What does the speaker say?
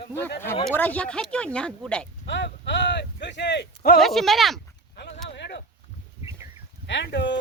બોરા જ્યાં ખાઈ ગયો ન્યા ગુડાય. ડોશી મેડમ. હાલો જાઓ, હેડો. હેડો.